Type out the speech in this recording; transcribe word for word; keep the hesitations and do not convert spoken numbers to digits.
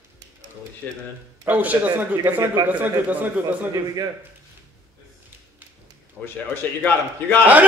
Holy shit, man. Oh shit, that's not good, that's not good, that's not good, that's not good, that's not good. Here we go. Oh shit, oh shit, you got him, you got him!